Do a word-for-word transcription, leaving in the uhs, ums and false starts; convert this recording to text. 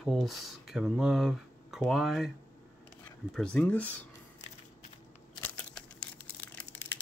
Pulse, Kevin Love, Kawhi, and Porzingis.